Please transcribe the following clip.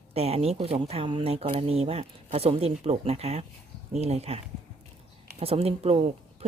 แต่อันนี้ครูสงทำในกรณีว่าผสมดินปลูกนะคะ นี่เลยค่ะ ผสมดินปลูกเพื่อ